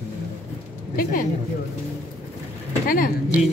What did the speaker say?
ठीक है ना? जी।